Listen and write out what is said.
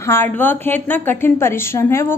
Hard work है, इतना कठिन परिश्रम है, वो।